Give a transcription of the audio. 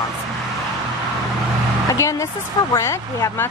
Again, this is for rent. We have